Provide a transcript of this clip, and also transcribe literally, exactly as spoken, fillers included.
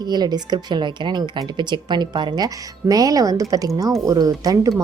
கீழே டிஸ்கிரிப்ஷனில் வைக்கிறேன், நீங்கள் கண்டிப்பாக செக் பண்ணி பாருங்கள். மேலே வந்து பார்த்திங்கன்னா ஒரு தண்டு.